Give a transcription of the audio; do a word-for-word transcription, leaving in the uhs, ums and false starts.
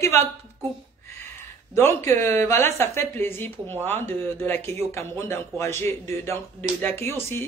Qui va cook. Donc, euh, voilà, ça fait plaisir pour moi de, de l'accueillir au Cameroun, d'encourager, d'accueillir aussi.